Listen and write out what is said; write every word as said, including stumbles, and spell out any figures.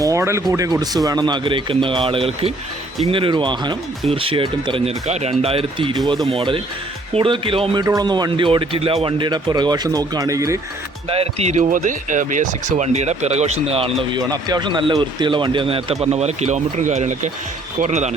Model കൂടിയ goods വേണമെന്ന് ആഗ്രഹിക്കുന്ന ആളുകൾക്ക് ഇങ്ങനൊരു വാഹനം തീർച്ചയായിട്ടും തിരഞ്ഞെടുക്കുക. രണ്ടായിരത്തി ഇരുപത് മോഡൽ, കൂടുതൽ കിലോമീറ്ററുകളൊന്നും വണ്ടി ഓടിയിട്ടില്ല. വണ്ടിയുടെ പിറകുവശം നോക്കുകയാണെങ്കിൽ രണ്ടായിരത്തി ഇരുപത് B S six വണ്ടിയുടെ പിറകുവശം കാണുന്ന വ്യൂ ആണ്. അത്യാവശ്യം നല്ല വൃത്തിയുള്ള വണ്ടിയാണ്. നേരത്തെ പറഞ്ഞ പോലെ കിലോമീറ്റർ കാര്യങ്ങളൊക്കെ കുറഞ്ഞതാണ്.